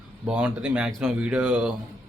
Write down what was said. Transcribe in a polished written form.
బాగుంటుంది. Maximum video.